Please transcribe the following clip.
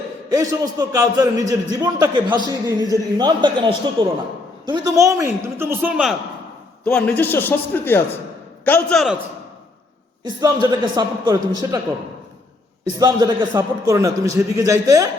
এই সমস্ত কালচারে নিজের জীবনটাকে ভাসিয়ে দিয়ে নিজের ইমানটাকে নষ্ট করো না। তুমি তো মুমিন, তুমি তো মুসলমান, তোমার নিজস্ব সংস্কৃতি আছে, কালচার আছে। ইসলাম যেটাকে সাপোর্ট করে তুমি সেটা করো, ইসলাম যেটাকে সাপোর্ট করে না তুমি সেদিকে যাইতে।